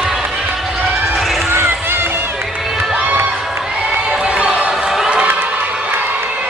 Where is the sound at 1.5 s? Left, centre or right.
Right.